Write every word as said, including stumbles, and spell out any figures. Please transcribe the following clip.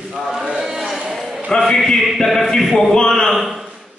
Rafiki mtakatifu wa Bwana.